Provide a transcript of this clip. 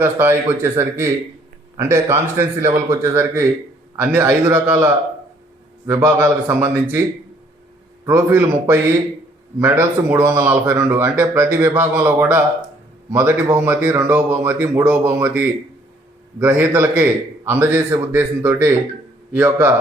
స్థాయికి వచ్చేసరికి, అంటే కాన్స్టిట్యున్సీ లెవెల్కి వచ్చేసరికి అన్ని 5 రకాల విభాగాలకు సంబంధించి ట్రోఫీలు 30, మెడల్స్ 342. అంటే ప్రతి విభాగంలో కూడా మొదటి బహుమతి, రెండవ బహుమతి, మూడవ బహుమతి గ్రహీతలకి అందజేసే ఉద్దేశంతో ఈ యొక్క.